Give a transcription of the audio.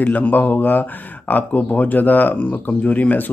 लंबा होगा, आपको बहुत ज़्यादा कमजोरी महसूस।